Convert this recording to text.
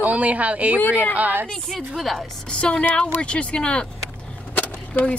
Only have Avery and us. We didn't have any kids with us. So now we're just gonna go get